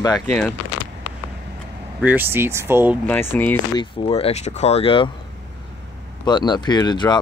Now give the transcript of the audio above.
Back in. Rear seats fold nice and easily for extra cargo. Button up here to drop.